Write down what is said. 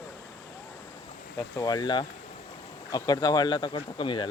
जास्त वाढला, अकडचा वाढला, तकडचा कमी झाला.